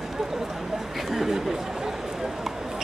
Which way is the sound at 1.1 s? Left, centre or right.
Centre.